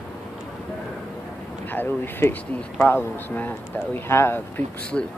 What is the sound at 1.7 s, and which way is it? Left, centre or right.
Speech, left.